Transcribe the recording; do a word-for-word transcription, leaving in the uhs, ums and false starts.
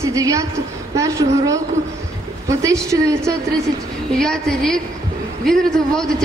Дев'ятого першого року по тисяча дев'ятсот тридцять дев'ятий рік він редагував.